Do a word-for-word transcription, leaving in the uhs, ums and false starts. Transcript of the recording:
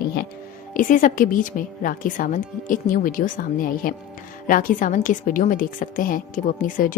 हैं। इसी सब के बीच में राखी सावंत की एक न्यू वीडियो सामने आई है। राखी सावंत की इस वीडियो में देख सकते हैं कि वो अपनी सर्जरी।